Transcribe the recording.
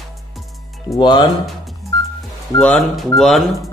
1 1 1।